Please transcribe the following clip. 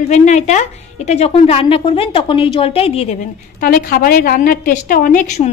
ফেলবেন না, এটা যখন রান্না করবেন তখন এই জলটাই দিয়ে দেবেন, তাহলে খাবারের রান্নার টেস্টটা অনেক সুন্দর।